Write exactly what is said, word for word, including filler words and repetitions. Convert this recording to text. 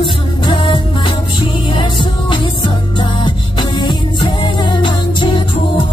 순간 말없이 알 수 있었다. 내 인생을 망칠.